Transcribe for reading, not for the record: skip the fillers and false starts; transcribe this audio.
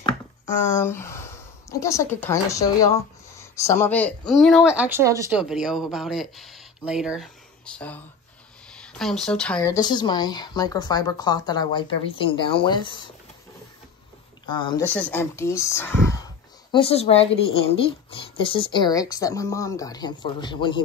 I guess I could kind of show y'all some of it. You know what? Actually, I'll just do a video about it later. So, I am so tired. This is my microfiber cloth that I wipe everything down with. This is Empties. This is Raggedy Andy. This is Eric's that my mom got him for when he